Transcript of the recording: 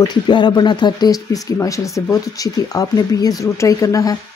बहुत ही प्यारा बना था, टेस्ट भी इसकी माशाल्लाह से बहुत अच्छी थी। आपने भी ये ज़रूर ट्राई करना है।